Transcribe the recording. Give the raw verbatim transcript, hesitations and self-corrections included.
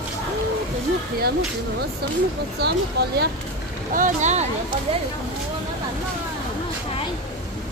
Cái nước thì nước thì nó sống nước có gió nước có lia. Ờ nhà, nhà có lia thì không mua nó là nó nó khai.